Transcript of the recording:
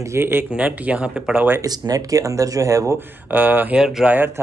ये एक नेट यहाँ पे पड़ा हुआ है, इस नेट के अंदर जो है वो हेयर ड्रायर था।